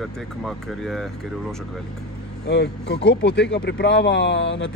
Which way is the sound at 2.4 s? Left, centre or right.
Left.